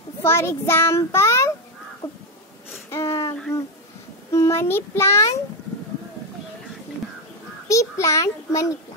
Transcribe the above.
For example, money plant, pea plant, money plant.